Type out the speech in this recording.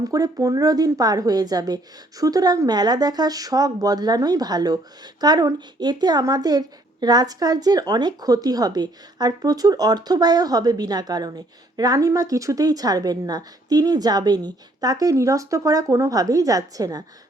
করে 15 দিন পার হয়ে যাবে। সুতরাং মেলা দেখার শখ বদলানোই ভালো, কারণ এতে আমাদের রাজকার্যের অনেক ক্ষতি হবে আর প্রচুর অর্থব্যয় হবে বিনা কারণে। রানীমা কিছুতেই ছাড়বেন না, তিনি যাবেনই, তাকে নিরস্ত করা কোনোভাবেই যাচ্ছে না।